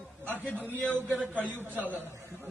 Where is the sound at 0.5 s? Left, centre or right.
Right.